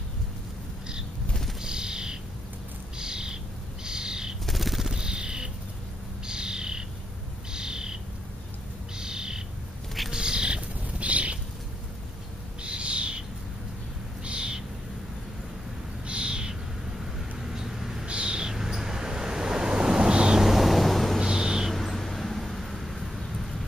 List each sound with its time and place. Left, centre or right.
1.6 s bird: centre
3.8 s owl: centre
4.5 s a sound: centre
4.9 s bird: right
12.6 s owl: right
14.2 s owl: right
16.1 s owl: right
17.0 s vehicle: centre
18.0 s owl: right
18.5 s waves: centre
20.3 s a sound: centre
21.2 s owl: centre
21.6 s a sound: centre